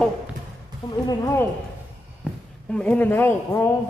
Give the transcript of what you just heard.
I'm in and out. I'm in and out, bro.